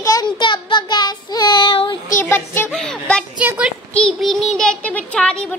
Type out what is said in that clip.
उनके अब्बा कैसे हैं? उनके बच्चे को टीवी नहीं देते बेचारी।